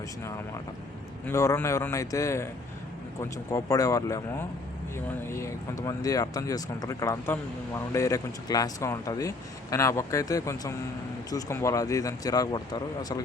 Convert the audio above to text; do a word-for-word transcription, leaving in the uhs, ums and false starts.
వచ్చినాం అనమాట. ఇంకెవరన్నా ఎవరన్నా అయితే కొంచెం కోప్పడేవాళ్ళేమో. కొంతమంది అర్థం చేసుకుంటారు. ఇక్కడ అంతా మనం ఉండే ఏరియా కొంచెం క్లాస్గా ఉంటుంది. కానీ ఆ పక్క అయితే కొంచెం చూసుకొని పోవాలి, అది ఇది అని చిరాకు పడతారు అసలు.